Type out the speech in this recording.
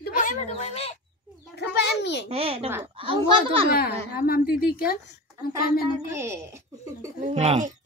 ᱰᱚᱵᱚᱜ ᱢᱮ, ᱰᱚᱵᱚᱜ ᱢᱮ᱾ ᱰᱚᱵᱚᱜ ᱮᱢ ᱢᱤᱭᱟᱹᱧ᱾ ᱦᱮᱸ, ᱰᱚᱵᱚᱜ᱾ ᱚᱱᱠᱟ ᱫᱚ ᱵᱟᱝ᱾ ᱟᱢᱟᱢ ᱫᱤᱫᱤ ᱠᱟᱱ, ᱚᱱᱠᱟᱭ ᱢᱮ ᱱᱚᱝᱠᱟ᱾ ᱢᱟ᱾